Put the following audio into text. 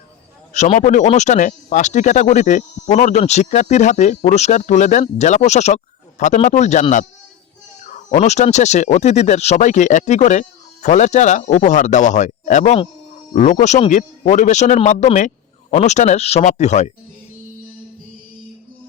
সমাপনী অনুষ্ঠানে পাঁচটি ক্যাটাগরিতে 15 জন শিক্ষার্থীর হাতে পুরস্কার তুলে দেন জেলা প্রশাসক ফাতেমাতুল জান্নাত। অনুষ্ঠান শেষে অতিথিদের সবাইকে একটি করে ফলের চারা উপহার দেওয়া হয় এবং লোকসঙ্গীত পরিবেশনের মাধ্যমে অনুষ্ঠানের সমাপ্তি হয়।